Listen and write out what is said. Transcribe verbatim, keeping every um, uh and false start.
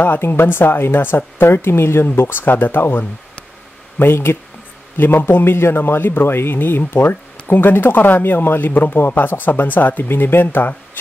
Ating bansa ay nasa thirty million books kada taon. Mahigit limampung milyon ng mga libro ay ini-import. Kung ganito karami ang mga librong pumapasok sa bansa at ibinibenta,